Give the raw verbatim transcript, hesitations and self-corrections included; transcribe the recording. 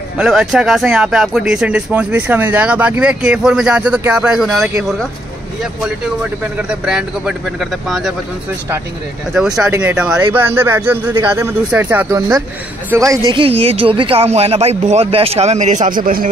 मतलब अच्छा खासा यहाँ पे आपको डिसेंट रिस्पॉन्स भी इसका मिल जाएगा। बाकी भैया के फोर में जाते तो क्या प्राइस होने वाला है के फोर का? भैया क्वालिटी के ऊपर डिपेंड करता है, ब्रांड के ऊपर डिपेंड करता है। पाँच हज़ार पचपन सौ स्टार्टिंग रेट है। अच्छा, वो स्टार्टिंग रेट हमारा। एक बार अंदर बैठ जाओ, अंदर से दिखाते हैं, मैं दूसरी साइड से आता हूँ अंदर। तो गाइस देखिए ये जो भी काम हुआ है ना भाई, बहुत बेस्ट काम है मेरे हिसाब से पर्सनली।